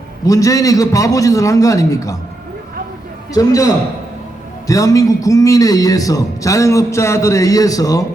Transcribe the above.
문재인이 그 바보짓을 한 거 아닙니까? 정작 대한민국 국민에 의해서 자영업자들에 의해서.